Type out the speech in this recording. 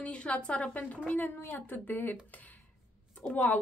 Nici la țară pentru mine nu e atât de wow.